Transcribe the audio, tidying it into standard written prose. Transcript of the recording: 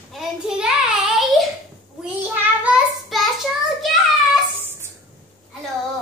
And today we have a special guest. Hello.